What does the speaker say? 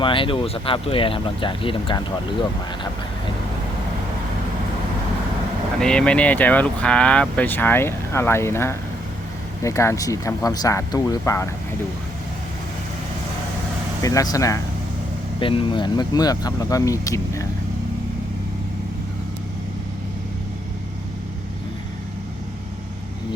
มาให้ดูสภาพตู้แอร์ครับหลังจากที่ทำการถอดรื้อออกมานะครับให้ดู อันนี้ไม่แน่ใจว่าลูกค้าไปใช้อะไรนะฮะ ในการฉีดทำความสะอาดตู้หรือเปล่านะครับให้ดู เป็นลักษณะ เป็นเหมือนเมือกๆครับ แล้วก็มีกลิ่นนะฮะ